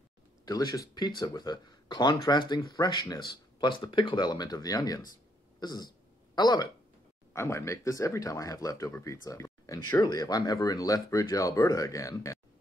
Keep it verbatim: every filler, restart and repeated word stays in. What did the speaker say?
Delicious pizza with a contrasting freshness, plus the pickled element of the onions. This is, I love it. I might make this every time I have leftover pizza. And surely if I'm ever in Lethbridge, Alberta again,